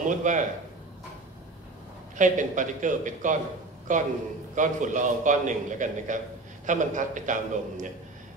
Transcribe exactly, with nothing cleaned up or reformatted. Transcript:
มมุติว่า ให้เป็น particle เป็นก้อนก้อนก้อนฝุ่นละอองก้อนหนึ่งแล้วกันนะครับ ถ้ามันพัดไปตามลมเนี่ย